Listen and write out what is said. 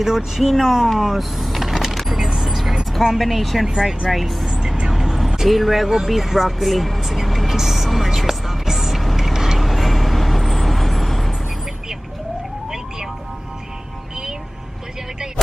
Chinos. Combination fried rice. Y luego beef broccoli. Once again, thank you so much for stopping. Se fue el tiempo, se fue el tiempo. Y pues ya ahorita.